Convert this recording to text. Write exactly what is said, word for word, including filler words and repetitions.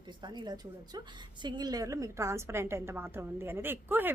చూపిస్తాను. ఇలా చూడొచ్చు. సింగిల్ లేయర్లో మీకు ట్రాన్స్పరెంట్ ఎంత మాత్రం ఉంది అనేది. ఎక్కువ హెవీ.